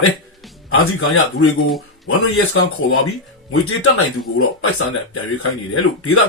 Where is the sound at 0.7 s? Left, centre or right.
Left.